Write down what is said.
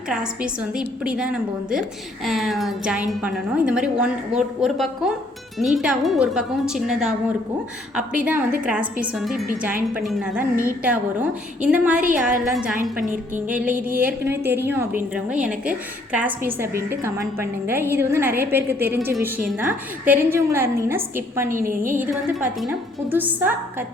Cross piece வந்து இப்படி தான் நம்ம வந்து ஜாயின் பண்ணணும். இந்த மாதிரி ஒரு பக்கம் நீட்டாகவும் ஒரு பக்கம் சின்னதாகவும் இருக்கும். அப்படி தான் வந்து கிராஸ் பீஸ் வந்து இப்படி ஜாயின் பண்ணிங்கன்னா தான் நீட்டாக வரும். இந்த மாதிரி யாரெல்லாம் ஜாயின் பண்ணியிருக்கீங்க, இல்லை இது ஏற்கனவே தெரியும் அப்படின்றவங்க எனக்கு கிராஸ் பீஸ் அப்படின்ட்டு கமெண்ட் பண்ணுங்கள். இது வந்து நிறைய பேருக்கு தெரிஞ்ச விஷயந்தான். தெரிஞ்சவங்களா இருந்தீங்கன்னா ஸ்கிப் பண்ணிடுவீங்க. இது வந்து பார்த்திங்கன்னா புதுசாக.